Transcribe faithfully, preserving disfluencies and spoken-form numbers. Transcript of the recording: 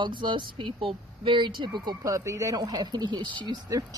Dogs, loves people, very typical puppy. They don't have any issues. They're